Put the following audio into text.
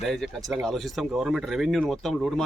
దయచేసి ఖచ్చితంగా ఆలోచిస్తాం. గవర్నమెంట్ రెవెన్యూని మొత్తం లూటుమార్.